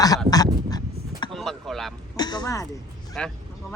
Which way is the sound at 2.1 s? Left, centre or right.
Centre.